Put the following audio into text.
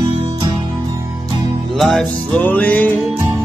Life slowly.